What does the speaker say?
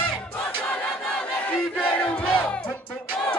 E veio.